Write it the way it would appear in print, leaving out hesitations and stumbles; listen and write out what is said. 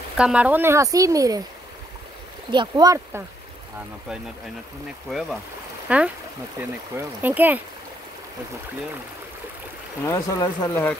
Camarones así, mire. De a cuarta. Ah, no, pero ahí no tiene cueva. ¿Ah? No tiene cueva. ¿En qué? Esa piedra. Una vez solo esa les.